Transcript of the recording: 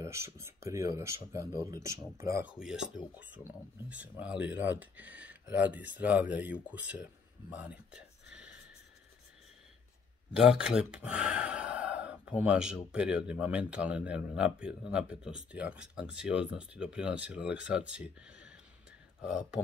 Superior ashwagandha odlično u prahu, jeste ukus, ono, mislim, ali radi zdravlja i ukuse manite. Dakle, pomaže u periodima mentalne nervne napetosti, anksioznosti, doprinosi relaksaciji.